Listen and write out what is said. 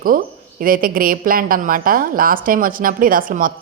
ఇదైతే grape plant అనమాట. Last time వచ్చినప్పుడు ఇది అసలు మొత్తం.